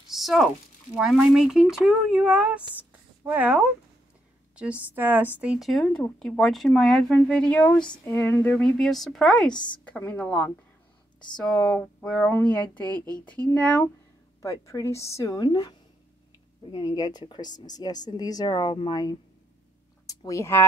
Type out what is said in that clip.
So, why am I making two, you ask? Well, just stay tuned. Keep watching my Advent videos, and there may be a surprise coming along. So, we're only at day 18 now, but pretty soon we're going to get to Christmas. Yes, and these are all my... We have.